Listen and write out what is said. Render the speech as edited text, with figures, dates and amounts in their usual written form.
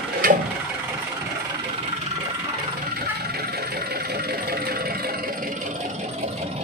(no speech)